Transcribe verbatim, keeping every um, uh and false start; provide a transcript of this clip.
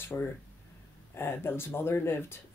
Where uh, Bill's mother lived.